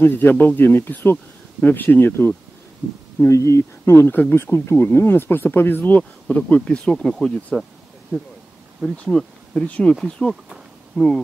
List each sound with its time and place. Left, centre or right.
0.0 s speech: left
3.2 s speech: left; by 7.3 s centre
8.9 s speech: centre